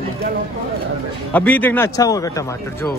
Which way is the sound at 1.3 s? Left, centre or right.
Centre.